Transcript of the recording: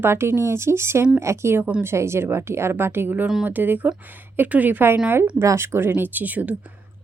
বাটি নিয়েছি, সেম একই রকম সাইজের বাটি। আর বাটিগুলোর মধ্যে দেখুন একটু refine oil brush করে নিচ্ছি শুধু।